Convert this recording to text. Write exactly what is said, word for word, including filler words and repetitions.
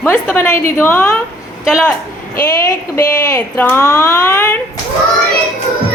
મસ્ત બનાવી દીધું હો. ચલો, એક, બે, ત્રણ.